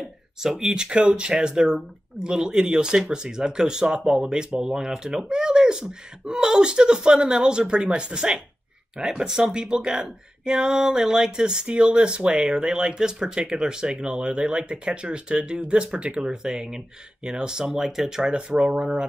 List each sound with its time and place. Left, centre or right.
0.4 s speech: centre